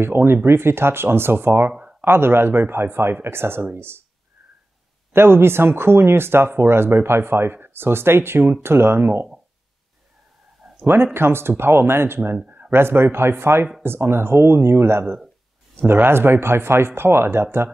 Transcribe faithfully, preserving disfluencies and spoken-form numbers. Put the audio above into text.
We've only briefly touched on so far are the Raspberry Pi five accessories. There will be some cool new stuff for Raspberry Pi five, so stay tuned to learn more. When it comes to power management, Raspberry Pi five is on a whole new level. The Raspberry Pi five power adapter